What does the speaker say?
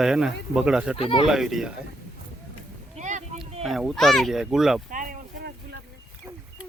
હે ને બગડા સટી બોલાવી રહ્યા છે, અહીંયા ઉતારી રહ્યા છે ગુલાબ.